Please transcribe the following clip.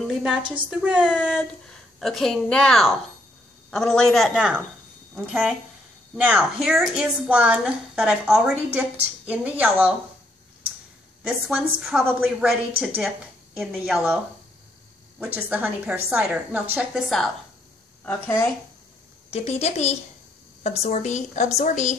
Matches the red. Okay, now I'm gonna lay that down, okay? Now, here is one that I've already dipped in the yellow. This one's probably ready to dip in the yellow, which is the Honey Pear Cider. Now check this out, okay? Dippy, dippy, absorby, absorby.